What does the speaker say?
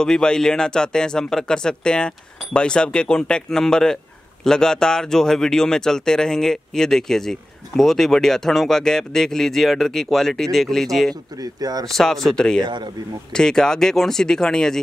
तो भी भाई लेना चाहते हैं संपर्क कर सकते हैं। भाई साहब के कॉन्टैक्ट नंबर लगातार जो है वीडियो में चलते रहेंगे। ये देखिए जी, बहुत ही बढ़िया थनों का गैप देख लीजिए, अडर की क्वालिटी देख लीजिए, साफ सुथरी है। ठीक है, आगे कौन सी दिखानी है जी?